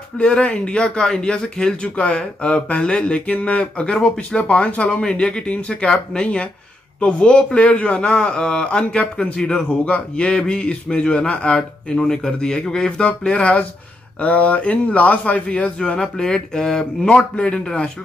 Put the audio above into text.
Player है India का, India से खेल चुका है पहले, लेकिन अगर वो पिछले 5 सालों में इंडिया की टीम से कैप्ट नहीं है तो वो प्लेयर जो है ना अनकैप्ड कंसीडर होगा। ये भी इसमें जो है ना ऐड इन्होंने कर दिया है, क्योंकि if the player has in last 5 years जो है ना played not played international.